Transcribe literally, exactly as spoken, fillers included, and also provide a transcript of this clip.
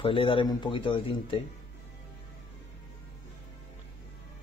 Después le daremos un poquito de tinte.